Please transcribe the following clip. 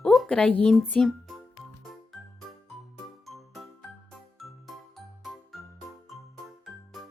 Українці.